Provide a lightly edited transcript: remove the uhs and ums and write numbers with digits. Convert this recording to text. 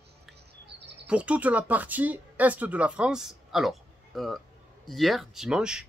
Pour toute la partie est de la France, alors, hier, dimanche,